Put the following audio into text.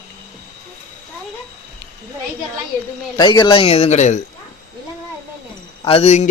டைகர்லாம் எதுவுமே இல்லை. டைகர்லாம் இங்கே எதுவும் கிடையாது. விலங்குலாம் எதுவுமே இல்லையா? அது இங்கே.